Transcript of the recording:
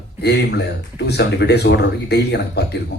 ஏவிஎம்ல 275 days ஓடுற வரைக்கும் daily எனக்கு பார்ட்டி இருக்கும்.